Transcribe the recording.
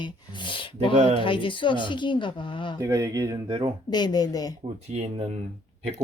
내가 와, 다 이제 수확 시기인가 봐. 내가 얘기해 준 대로 네네네. 그 뒤에 있는 배꼽.